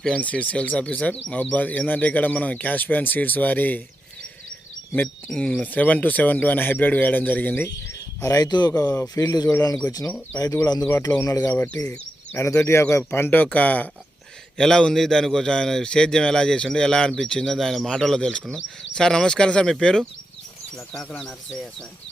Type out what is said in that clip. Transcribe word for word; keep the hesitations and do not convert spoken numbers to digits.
And seeds sales officer, Mahabubabad. ఏంటంటే ఇక్కడ మనం cash and seeds వారి మెత్ seven two seven two అనే హైబ్రిడ్ వేయడం జరిగింది. ఆ రైతు ఒక ఫీల్డ్ చూడడానికి వచ్చినాం. రైతు కూడా అందుబాటులో ఉన్నాడు కాబట్టి ఆయనతోటి ఒక పంట యొక్క ఎలా ఉంది, దానికోసం ఆయన సేద్యం ఎలా చేసిండు, ఎలా అనిపించిందో దాని మాటల్లో తెలుసుకున్నాం. సార్, నమస్కారం సార్, మీ పేరు? లక్కాకుల నరసయ్య సార్.